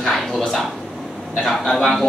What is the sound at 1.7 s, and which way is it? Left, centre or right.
Speech, centre.